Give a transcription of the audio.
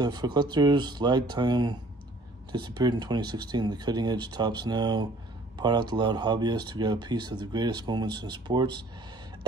For collectors, lag time disappeared in 2016. The cutting edge Topps Now product allowed hobbyists to grab a piece of the greatest moments in sports.